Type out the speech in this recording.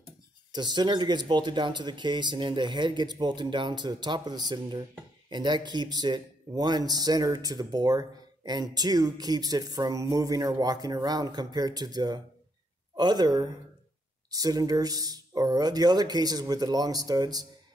The cylinder gets bolted down to the case, and then the head gets bolted down to the top of the cylinder, and that keeps it, one, centered to the bore, and two, keeps it from moving or walking around compared to the other cylinders or the other cases with the long studs.